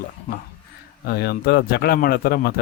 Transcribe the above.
ಒಂಥರ ಜಗಳ ಮಾಡೋ ಥರ.